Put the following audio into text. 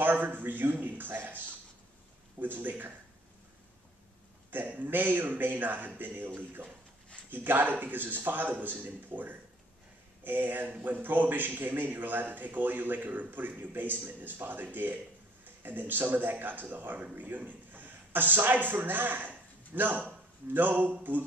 Harvard reunion class with liquor that may or may not have been illegal. He got it because his father was an importer. And when Prohibition came in, you were allowed to take all your liquor and put it in your basement, and his father did. And then some of that got to the Harvard reunion. Aside from that, no bootlegging.